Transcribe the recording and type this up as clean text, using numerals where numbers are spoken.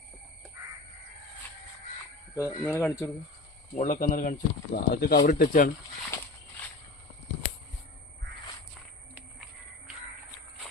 ഇങ്ങനെ കാണിച്ചു കൊടുക്കും, മുകളിലൊക്കെ അങ്ങനെ കാണിച്ചു. അതൊക്കെ കവറിട്ടച്ചാണ്.